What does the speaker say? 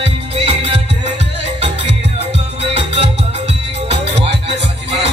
Wai,